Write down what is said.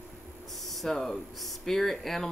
So, spirit animal.